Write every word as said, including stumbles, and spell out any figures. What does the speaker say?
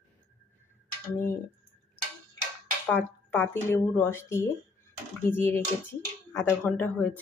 আমি পাতি লেবুর রস দিয়ে ভিজিয়ে রেখেছি, আধা ঘন্টা হয়েছে।